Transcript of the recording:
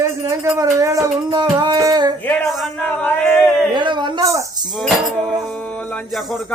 చేసినాక మనం ఏడ ఉన్నావా? ఏడవన్నావా? లంజ కొడుక.